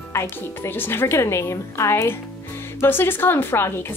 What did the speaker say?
I keep. They just never get a name. I mostly just call him Froggy because